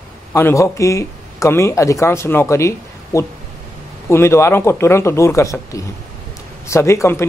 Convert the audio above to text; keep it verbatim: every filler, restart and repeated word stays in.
अनुभव की कमी अधिकांश नौकरी उम्मीदवारों को तुरंत दूर कर सकती है। सभी कंपनी।